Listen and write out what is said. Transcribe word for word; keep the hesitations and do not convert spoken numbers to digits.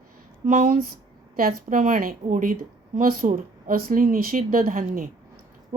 मांस, त्याचप्रमाणे उडीद, मसूर असली निषिद्ध धान्ये.